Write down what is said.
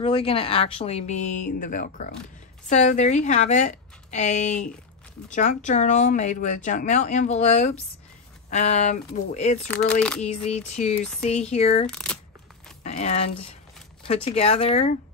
Really going to actually be the Velcro. So there you have it, a junk journal made with junk mail envelopes. It's really easy to see here and put together.